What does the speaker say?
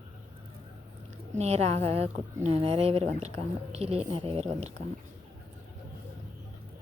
நேராக நிறைய பேர் வந்திருக்காங்க. கீழே நிறைய பேர் வந்திருக்காங்க.